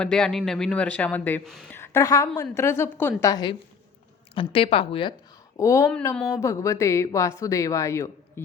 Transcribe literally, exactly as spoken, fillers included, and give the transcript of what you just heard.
आणि नवीन वर्षामध्ये. तर हा मंत्र जप कोणता आहे ते पाहूयात. ओम नमो भगवते वासुदेवाय.